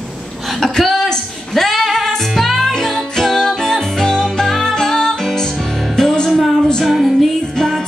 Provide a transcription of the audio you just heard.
'Cause there's fire coming from my lungs. Those are marbles underneath my